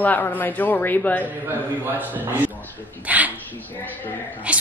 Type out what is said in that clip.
A lot on my jewelry, but. Dad, it's